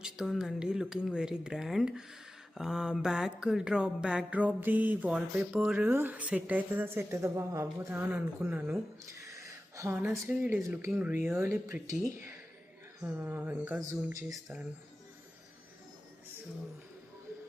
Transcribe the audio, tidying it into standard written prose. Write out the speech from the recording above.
నచ్చుతుందండి, looking very grand. Back డ్రాప్ది wallpaper set అవుతుందా, set అవుతుందా, అవ్వదా అని అనుకున్నాను. Honestly, it is looking really pretty. ఇంకా జూమ్ చేస్తాను. సో.